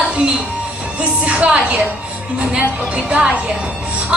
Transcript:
Мій висихає, мене покидає.